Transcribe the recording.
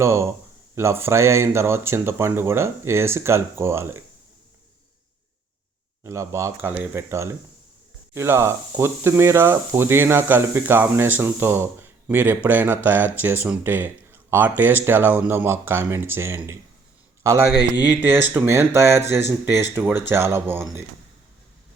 ఇలా ఫ్రై అయిన తర్వాత చింతపండు కూడా వేసి కలుపుకోవాలి. ఇలా బాగా కలియపెట్టాలి. ఇలా కొత్తిమీర పుదీనా కలిపి కాంబినేషన్తో మీరు ఎప్పుడైనా తయారు చేసి ఉంటే ఆ టేస్ట్ ఎలా ఉందో మాకు కామెంట్ చేయండి. అలాగే ఈ టేస్ట్ మేము తయారు చేసిన టేస్ట్ కూడా చాలా బాగుంది.